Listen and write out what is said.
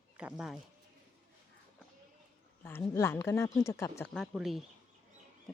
กะบ่าย หลานก็น่าเพิ่งจะกลับจากราชบุรี